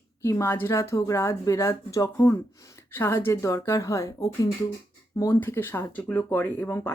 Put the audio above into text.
কি মাঝরাত হোক, রাত বেরাত, যখন সাহায্যের দরকার হয় ও কিন্তু মন থেকে সাহায্যগুলো করে এবং।